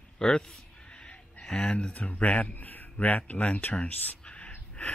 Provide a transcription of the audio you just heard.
Earth and the red lanterns.